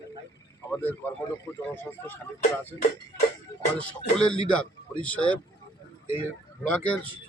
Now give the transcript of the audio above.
আমাদের কর্মদক্ষ জনস্বাস্থ্য শালিপুর আছেন, আমাদের সকলের লিডার ফরিদ সাহেব, এই ব্লকের।